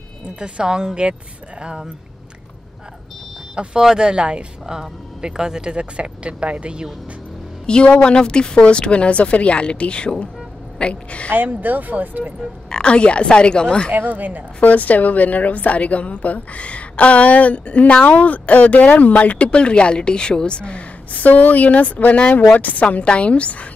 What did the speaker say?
The song gets a further life because it is accepted by the youth. You are one of the first winners of a reality show, right? I am the first winner. Yeah, Saregama. First ever winner. First ever winner of Saregamapa. Now there are multiple reality shows. So, when I watch sometimes,